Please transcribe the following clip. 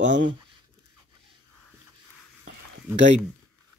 ang guide.